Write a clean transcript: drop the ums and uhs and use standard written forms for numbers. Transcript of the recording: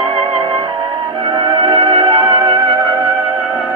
(no speech)